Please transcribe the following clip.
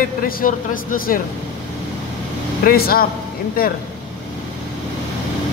Pressure transducer. Press up, enter.